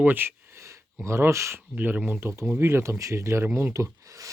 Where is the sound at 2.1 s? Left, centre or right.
Right.